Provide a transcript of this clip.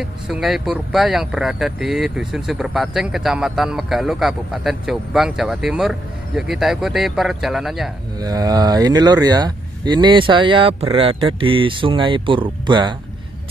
Sungai Purba yang berada di Dusun Sumberpacing, Kecamatan Megaluh, Kabupaten Jombang, Jawa Timur. Yuk kita ikuti perjalanannya. Nah, ini lur ya. Ini saya berada di Sungai Purba.